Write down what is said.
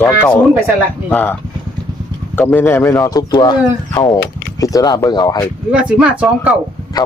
29 50 ไปซะละนี่ ก็ไม่แน่ไม่นอนทุกตัว เออ เฮาพิจารณาเบิ่งเอาให้ หรือว่าสิมา 29 ครั